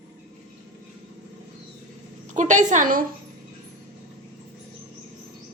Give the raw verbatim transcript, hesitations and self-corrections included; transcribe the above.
कुठे आहे सानू?